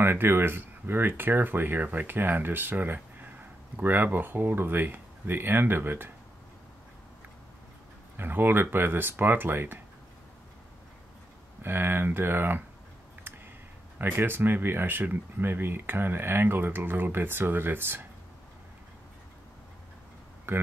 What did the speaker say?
Want to do is very carefully here, if I can, just sort of grab a hold of the end of it and hold it by the spotlight. And I guess maybe I should maybe kind of angle it a little bit so that it's going